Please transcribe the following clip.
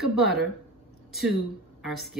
Of butter to our skillet.